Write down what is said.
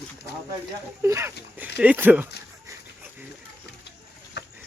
এই তো।